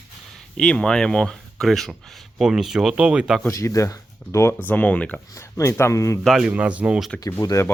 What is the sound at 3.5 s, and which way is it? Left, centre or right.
Speech, left.